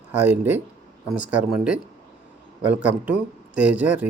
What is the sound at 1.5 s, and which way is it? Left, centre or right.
Speech, centre.